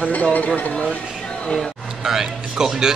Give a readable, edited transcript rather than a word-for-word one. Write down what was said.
$100 worth of merch. And All right, if Cole can do it.